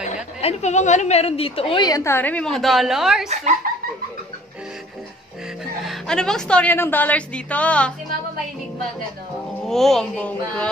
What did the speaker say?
Ano pa bang ano meron dito? Uy, antare, may mga dollars. Ano bang storya ng dollars dito? Si Mama mahilig mag ano. Oh, ang bongga.